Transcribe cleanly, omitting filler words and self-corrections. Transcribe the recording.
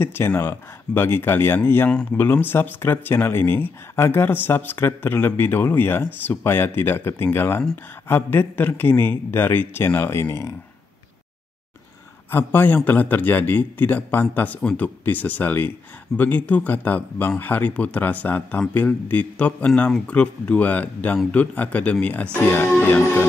Channel. Bagi kalian yang belum subscribe channel ini, agar subscribe terlebih dahulu ya, supaya tidak ketinggalan update terkini dari channel ini. Apa yang telah terjadi tidak pantas untuk disesali. Begitu kata Bang Hari Putra saat tampil di top 6 Grup 2 Dangdut Akademi Asia yang ke-6.